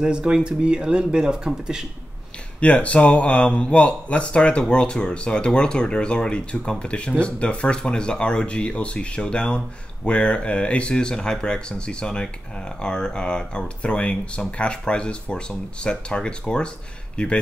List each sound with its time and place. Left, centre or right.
0.0 s speech: centre
2.6 s speech: left